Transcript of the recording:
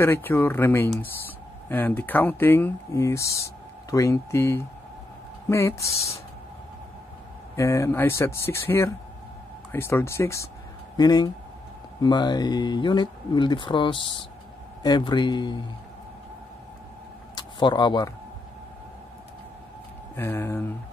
Temperature remains, and the counting is 20 minutes, and I set 6 here. I stored 6, meaning my unit will defrost every 4 hours. And